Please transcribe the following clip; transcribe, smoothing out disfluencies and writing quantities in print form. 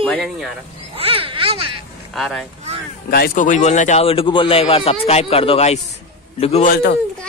मजा नहीं आ रहा? आ रहा है। गाइस को कुछ बोलना चाहोगे? डुगू बोल रहा है एक बार सब्सक्राइब कर दो गाइस। डुगू बोल तो।